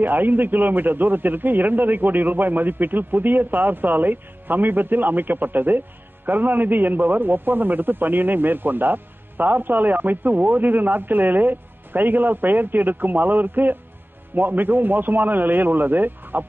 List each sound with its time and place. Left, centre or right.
0.0 s a man's voice: right